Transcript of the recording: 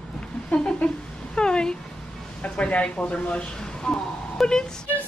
Hi. That's why Daddy calls her Mush. But it's just